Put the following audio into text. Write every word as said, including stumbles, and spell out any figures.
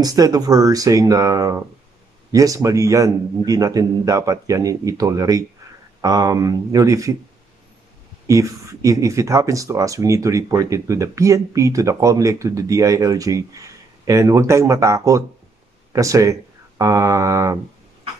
Instead of her saying na, yes, mali yan, hindi natin dapat yan i-tolerate. Um, you know, if, if, if, if it happens to us, we need to report it to the P N P, to the COMELEC, to the D I L G, and huwag tayong matakot kasi uh,